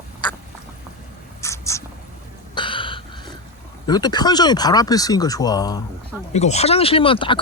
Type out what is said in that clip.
여기 또 편의점이 바로 앞에 있으니까 좋아. 그러니까 화장실만 딱.